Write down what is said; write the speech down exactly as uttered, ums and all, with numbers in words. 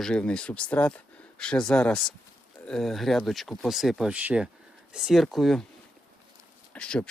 Поживний субстрат. Ще зараз е, грядочку посипав ще сіркою, щоб